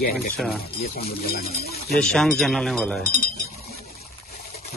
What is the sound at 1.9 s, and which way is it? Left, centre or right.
Speech, centre.